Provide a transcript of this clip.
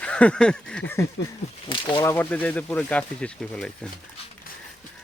কলা পাড়তে যাইতে পুরো গাছই শেষ করে ফেলাইছেন।